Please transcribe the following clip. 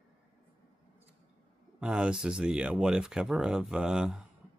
This is the What If cover of